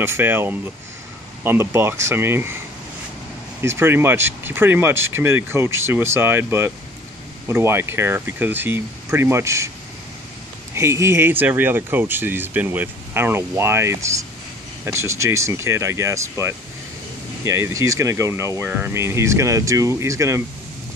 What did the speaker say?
Fail on the Bucks. I mean, he pretty much committed coach suicide, but what do I care? Because he pretty much he hates every other coach that he's been with. I don't know why. That's just Jason Kidd, I guess. But yeah, he's gonna go nowhere. I mean, he's gonna.